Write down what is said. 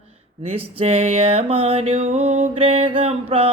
നിശ്ചയമനുഗ്രഹം.